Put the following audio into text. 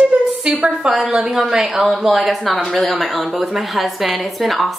It's been super fun living on my own. Well, I guess not I'm really on my own, but with my husband. It's been awesome.